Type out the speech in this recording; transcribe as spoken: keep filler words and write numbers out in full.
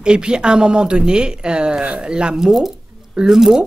Et puis, à un moment donné, euh, la mot, le mot.